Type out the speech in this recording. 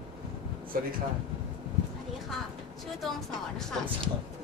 สวัสดีค่ะ สวัสดีค่ะ ชื่อตวงสอนค่ะ สอน.